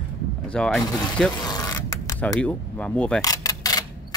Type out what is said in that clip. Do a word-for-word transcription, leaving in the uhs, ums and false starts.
do anh Hùng Chiếc sở hữu và mua về.